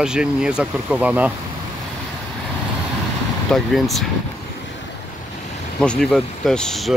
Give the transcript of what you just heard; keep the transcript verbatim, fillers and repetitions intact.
Razie nie zakorkowana. Tak więc możliwe też, że